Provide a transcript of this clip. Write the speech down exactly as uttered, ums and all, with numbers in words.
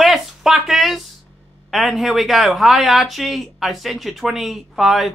S fuckers! And here we go. Hi, Archie. I sent you twenty-five.